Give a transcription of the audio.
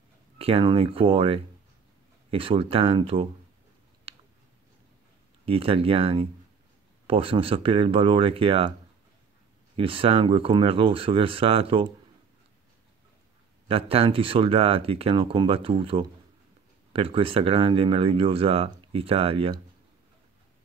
che hanno nel cuore, e soltanto gli italiani possono sapere il valore che ha il sangue come il rosso versato da tanti soldati che hanno combattuto per questa grande e meravigliosa Italia.